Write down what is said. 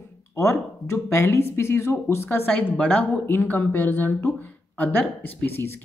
और जो पहली स्पीसीज हो उसका साइज बड़ा हो in comparison to other species.